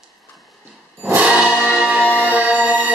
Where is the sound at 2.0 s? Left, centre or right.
Left.